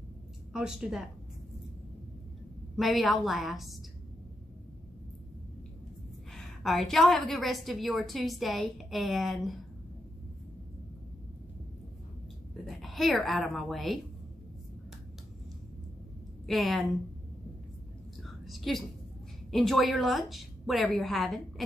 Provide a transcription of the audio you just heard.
I'll just do that. Maybe I'll last. All right, y'all have a good rest of your Tuesday, and that hair out of my way. And, excuse me, enjoy your lunch, whatever you're having.